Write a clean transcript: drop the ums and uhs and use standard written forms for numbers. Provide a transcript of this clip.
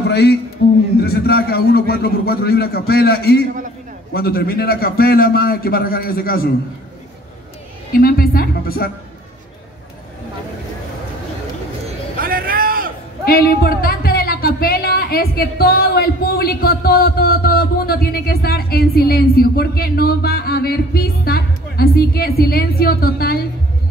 Por ahí, tres entradas cada uno, 4x4 libre a capela. Y cuando termine la capela, más, ¿quién va a arrancar en este caso? ¿Quién va a empezar? ¿Quién va a empezar? ¡Dale, Reos! Lo importante de la capela es que todo el público, todo el mundo tiene que estar en silencio, porque no va a haber pista, así que silencio total.